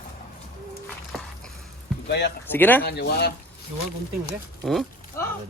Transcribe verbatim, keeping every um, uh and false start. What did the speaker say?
Sige na. Duwa gunting eh. Hmm?